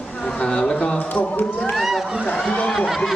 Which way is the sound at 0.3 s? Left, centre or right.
Left.